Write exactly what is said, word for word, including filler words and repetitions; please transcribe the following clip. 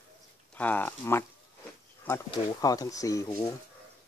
ผ้ามัด มัดหูเข้าทั้งสี่หู